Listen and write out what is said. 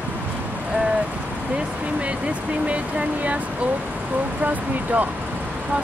This female 10 years old crossbreed dog.